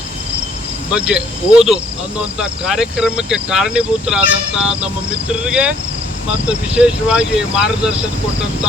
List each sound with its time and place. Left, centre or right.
0.9 s speech: centre